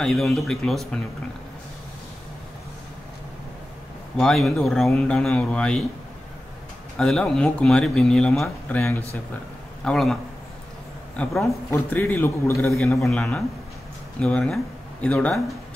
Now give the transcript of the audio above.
இதை வந்து இப்படி க்ளோஸ் பண்ணி விட்ருங்க. வாய் வந்து ஒரு ரவுண்டான ஒரு வாய், அதில் மூக்கு மாதிரி இப்படி நீளமாக ட்ரையாங்கிள் ஷேப்பில் இருக்குது. அவ்வளோதான். அப்புறம் ஒரு 3D லுக்கு கொடுக்குறதுக்கு என்ன பண்ணலான்னா, இங்கே பாருங்கள், இதோட